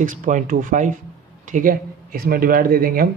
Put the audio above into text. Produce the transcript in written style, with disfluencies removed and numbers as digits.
6.25, ठीक है। इसमें डिवाइड दे देंगे हम।